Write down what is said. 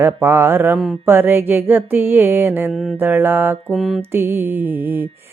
ಪಾರಂಪರೆಗೆ ಗತಿಯೇನೆಂದಳ ಕುಂತಿ.